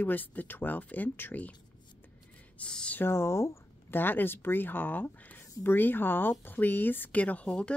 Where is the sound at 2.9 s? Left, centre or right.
Left.